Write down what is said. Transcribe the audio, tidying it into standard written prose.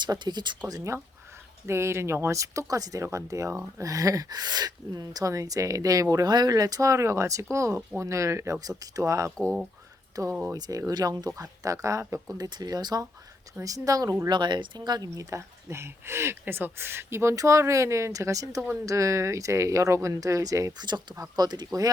날씨가 되게 춥거든요. 내일은 영하 10도까지 내려간대요. 저는 이제 내일 모레 화요일날 초하루여가지고 오늘 여기서 기도하고 또 이제 의령도 갔다가 몇 군데 들려서 저는 신당으로 올라갈 생각입니다. 네. 그래서 이번 초하루에는 제가 신도분들 이제 여러분들 이제 부적도 바꿔드리고 해야.